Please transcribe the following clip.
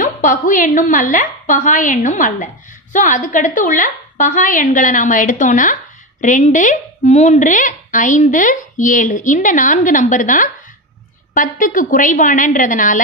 பகு எண்ணும் அல்ல, பகா எண்ணும் அல்ல. ஸோ அதுக்கடுத்து உள்ள பகா எண்களை நாம் எடுத்தோம்னா 2, 3, 5, 7 இந்த 4 நம்பர் தான் 10க்கு குறைவானன்றதுனால.